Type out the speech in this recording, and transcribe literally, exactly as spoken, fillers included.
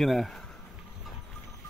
Yine.